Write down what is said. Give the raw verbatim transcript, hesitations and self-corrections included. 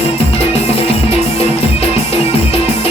(no speech)